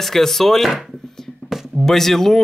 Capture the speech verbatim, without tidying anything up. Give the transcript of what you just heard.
Соль, базилу.